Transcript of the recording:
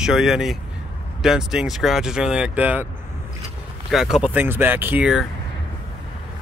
Show you any dents, dings, scratches, or anything like that. Got a couple things back here.